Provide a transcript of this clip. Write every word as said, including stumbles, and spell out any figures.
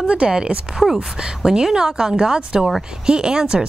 The dead is proof when you knock on God's door, He answers.